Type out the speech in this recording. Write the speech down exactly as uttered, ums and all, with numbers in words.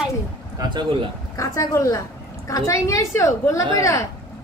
কাঁচা গোল্লা। কাঁচা গোল্লা, কাঁচাই নিয়ে আইছো গোল্লা কইরা?